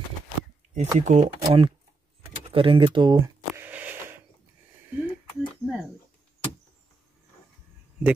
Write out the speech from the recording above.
इसी को ऑन करेंगे तो देख।